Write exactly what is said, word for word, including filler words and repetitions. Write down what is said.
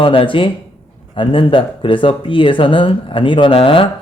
일어나지 않는다. 그래서 B에서는 안 일어나.